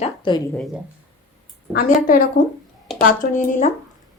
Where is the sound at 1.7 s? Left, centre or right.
Left.